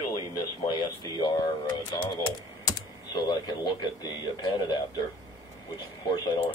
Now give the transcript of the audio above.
Really miss my SDR dongle so that I can look at the Panadapter, which of course I don't